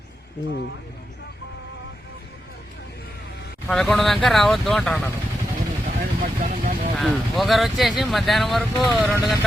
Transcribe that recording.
11 దాకా రావద్దు అంటున్నారు. ఒకరు వచ్చేసి మధ్యాహ్నం వరకు 2 గంటల.